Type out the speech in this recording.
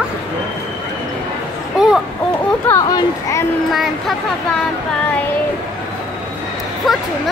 Oh, Opa und mein Papa waren bei Foto, ne?